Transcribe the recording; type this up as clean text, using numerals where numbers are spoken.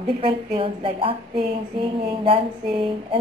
Different fields like acting, singing, dancing. And